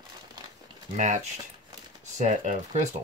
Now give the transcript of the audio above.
matched set of crystals.